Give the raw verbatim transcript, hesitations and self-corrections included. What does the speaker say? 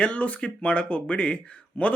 ಎಲ್ಲೂ ಸ್ಕಿಪ್ ಮಾಡೋಕ್ಕೆ ಹೋಗ್ಬೇಡಿ. ಮೊದಲು.